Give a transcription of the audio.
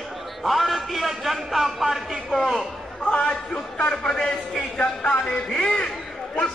Bharatiya Janata party को आज उत्तर प्रदेश की जनता ने भी।